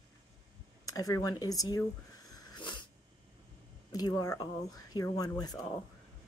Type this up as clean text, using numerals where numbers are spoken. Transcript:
Everyone is you. You are all. You're one with all.